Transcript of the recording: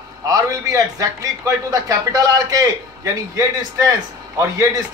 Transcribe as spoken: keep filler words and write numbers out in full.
R will be exactly equal to the capital R K, यानी ये distance और ये डिस्टेंस।